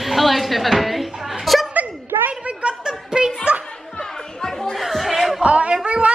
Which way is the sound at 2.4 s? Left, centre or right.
Right.